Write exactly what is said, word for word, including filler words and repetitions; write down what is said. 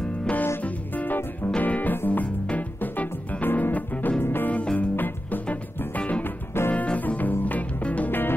(no speech)